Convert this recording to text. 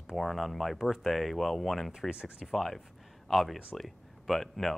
Born on my birthday, well, 1 in 365, obviously. But no.